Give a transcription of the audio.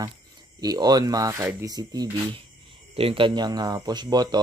I-on mga ka-RDC TV. Ito yung kanyang push button.